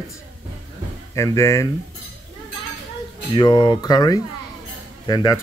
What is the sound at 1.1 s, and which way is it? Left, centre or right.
Speech, centre.